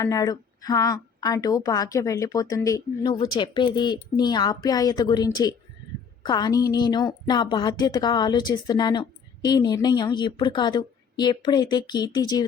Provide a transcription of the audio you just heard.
అన్నాడు. హా అంటూ భాగ్య వెళ్ళిపోతుంది. నువ్వు చెప్పేది నీ ఆప్యాయత గురించి, కానీ నేను నా బాధ్యతగా ఆలోచిస్తున్నాను. ఈ నిర్ణయం ఇప్పుడు కాదు, ఎప్పుడైతే కీర్తి జీవితం.